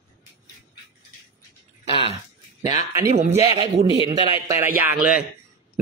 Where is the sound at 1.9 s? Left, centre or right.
Right.